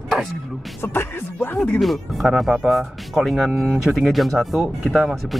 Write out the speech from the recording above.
Stres gitu loh, stres banget gitu loh. Karena papa callingan syutingnya jam 1, kita masih punya.